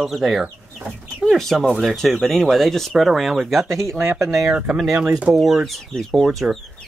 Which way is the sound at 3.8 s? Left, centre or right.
Right.